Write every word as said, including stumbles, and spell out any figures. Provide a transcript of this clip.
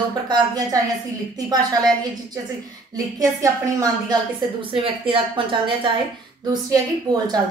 دو پرکار دیاں، چاہے اسیں لکھتی بھاشا لے لئیے، جس چ اسیں لکھ کے اسیں اپنی من دی گل کسے دوسرے ویکتی تک پہنچاؤندے ہاں، چاہے دوسری ہیگی بول چال۔